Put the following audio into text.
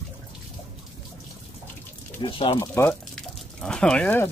Get shot of my butt. Oh yeah.